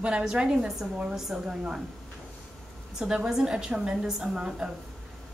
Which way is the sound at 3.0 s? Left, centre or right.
Centre.